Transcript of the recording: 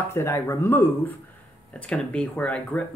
That I remove, that's going to be where I grip